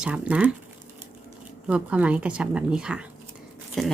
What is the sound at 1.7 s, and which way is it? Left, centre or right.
Speech, centre.